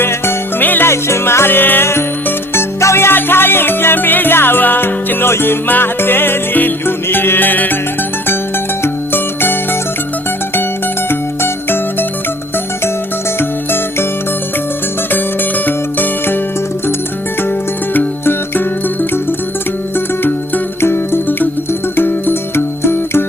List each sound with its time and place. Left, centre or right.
0.0 s music: left
0.9 s music: left
8.8 s music: left
11.1 s music: left
15.6 s music: left
17.9 s music: left
20.8 s music: left